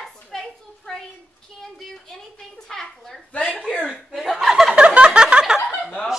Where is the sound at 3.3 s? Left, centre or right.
Left.